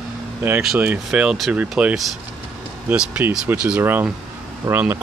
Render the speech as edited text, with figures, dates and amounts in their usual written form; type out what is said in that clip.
They actually failed to replace this piece, which is around the